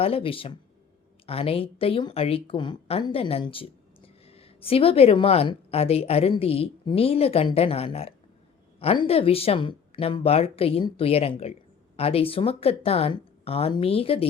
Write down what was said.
விஷம், அனைத்தையும் அழிக்கும் அந்த நஞ்சு. சிவபெருமான் அதை அருந்தி நீலகண்டனானார். அந்த விஷம் நம் வாழ்க்கையின் துயரங்கள். அதை சுமக்கத்தான் ஆன்மீக.